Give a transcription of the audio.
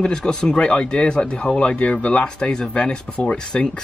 But it's got some great ideas, like the whole idea of the last days of Venice before it sinks.